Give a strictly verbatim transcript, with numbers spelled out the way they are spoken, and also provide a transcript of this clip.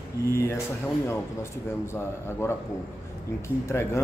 E essa reunião que nós tivemos agora há pouco, em que entregamos